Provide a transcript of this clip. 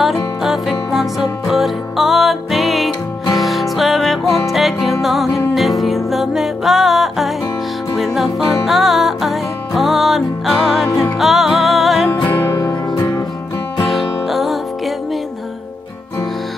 A perfect one, so put it on me. Swear it won't take you long, and if you love me right, we love for life, on and on and on. Love, give me love.